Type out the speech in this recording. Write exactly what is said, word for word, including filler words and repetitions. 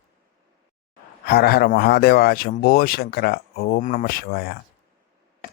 హర హర మహాదేవ శంభో శంకర, ఓం నమ శివాయ.